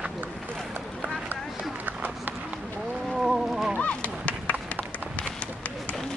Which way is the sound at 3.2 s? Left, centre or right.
Centre.